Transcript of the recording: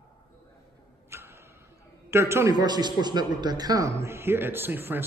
Derek Toney, VarsitySportsNetwork.com, here at St. Francis.